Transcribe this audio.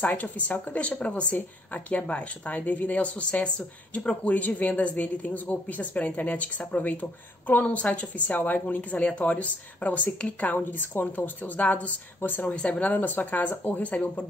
Site oficial que eu deixei para você aqui abaixo, tá? E devido aí ao sucesso de procura e de vendas dele, tem os golpistas pela internet que se aproveitam, clonam um site oficial, largam links aleatórios para você clicar onde eles clonam os teus dados, você não recebe nada na sua casa ou recebe um produto.